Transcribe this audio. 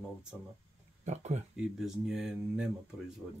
Ovcama. Tako je. I bez nje nema proizvodnje.